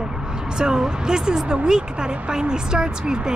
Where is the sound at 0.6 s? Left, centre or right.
Centre.